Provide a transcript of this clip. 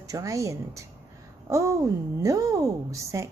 Giant. "Oh no," said